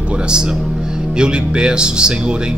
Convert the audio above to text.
Coração. Eu lhe peço, Senhor, em